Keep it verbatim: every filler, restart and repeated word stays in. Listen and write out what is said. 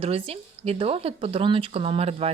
Друзі, відеогляд подаруночку номер два.